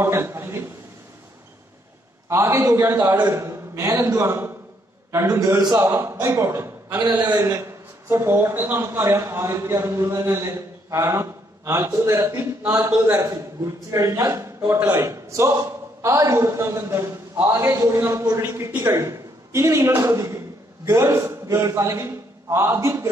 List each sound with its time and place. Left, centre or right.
0.0 s a man's voice: right
2.2 s a man's voice: right
5.8 s speech: right
6.5 s a sound: right
7.2 s a man's voice: right